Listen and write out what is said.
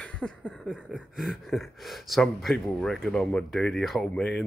Some people reckon I'm a dirty old man.